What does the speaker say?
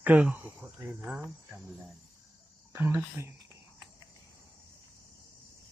Go. Kukuha tayo ng tanglad. Tanglad ba yun?